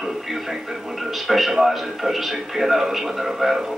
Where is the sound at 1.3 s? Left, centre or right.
Centre.